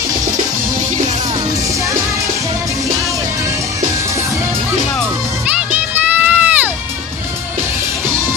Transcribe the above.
Mickey Mouse. Mickey Mouse!